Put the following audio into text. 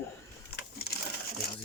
Biraz.